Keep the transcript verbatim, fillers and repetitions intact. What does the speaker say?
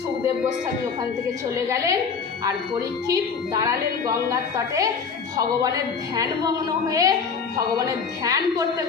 শুকদেব গোস্বামী ওখান থেকে চলে গেলেন আর পরীক্ষিত দাঁড়ালেন গঙ্গার তটে ভগবানের ধ্যানমগ্ন হয়ে ভগবানের ধ্যান করতে।